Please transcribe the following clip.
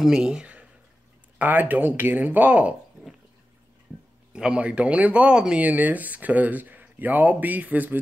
Me, I don't get involved. I'm like, don't involve me in this, because y'all beef is